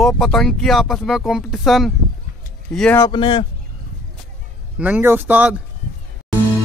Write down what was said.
वो पतंग की आपस में कंपटीशन। ये है अपने नंगे उस्ताद।